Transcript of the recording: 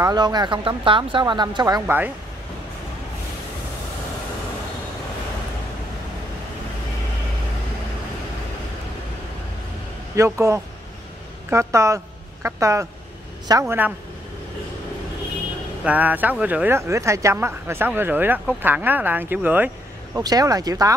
Alo nha, 088 635 6707. Yoko Cutter 6 5 là 6,5 đó, rưỡi 200 á là 6,5 đó, khúc thẳng á là 1,5 triệu, khúc xéo là 1,8 triệu.